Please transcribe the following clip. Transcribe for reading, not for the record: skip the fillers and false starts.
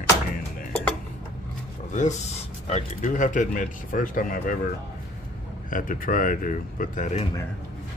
In there. So this, I do have to admit, it's the first time I've ever had to try to put that in there.